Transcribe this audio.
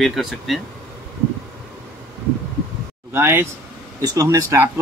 Where कर सकते हैं। तो गाइस इसको हमने स्ट्रैप को।